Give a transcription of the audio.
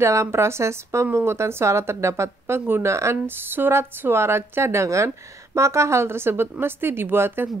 Dalam proses pemungutan suara terdapat penggunaan surat suara cadangan, maka hal tersebut mesti dibuatkan.